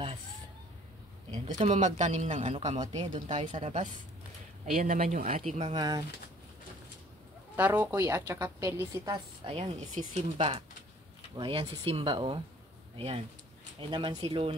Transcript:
Ayan, gusto mo magtanim ng ano, kamote? Doon tayo sa labas. Ayan naman yung ating mga tarokoy at saka Felicitas. Ayan, si Simba. O, ayan si Simba, oh. Ayan. Ayan naman si Luna.